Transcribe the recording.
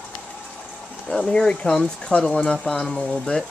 Here he comes, cuddling up on him a little bit.